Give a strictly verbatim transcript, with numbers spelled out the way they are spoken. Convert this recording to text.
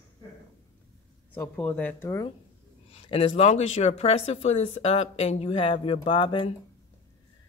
So pull that through. And as long as your presser foot is up and you have your bobbin